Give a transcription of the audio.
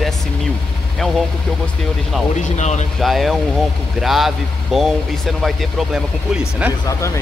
S1000. É um ronco que eu gostei original. Original, né? Já é um ronco grave, bom, e você não vai ter problema com polícia, né? Exatamente.